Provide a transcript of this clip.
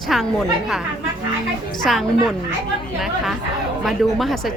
ช้างมนค่ะ ช้างมนนะคะ มาดูมหัศ